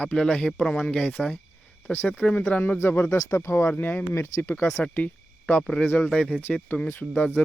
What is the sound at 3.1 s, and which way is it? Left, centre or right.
Speech, left.